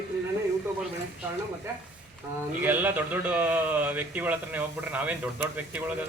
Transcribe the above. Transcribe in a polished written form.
YouTuber ಬೆಳೆಯಕ್ಕೆ ಕಾರಣ ಮತ್ತೆ ಈಗ ಎಲ್ಲ ದೊಡ್ಡ ದೊಡ್ಡ ವ್ಯಕ್ತಿಗಳ ಹತ್ರನೇ ಹೋಗ್ಬಿಟ್ರೆ ನಾವೇನ್ ದೊಡ್ಡ ದೊಡ್ಡ ವ್ಯಕ್ತಿಗಳ.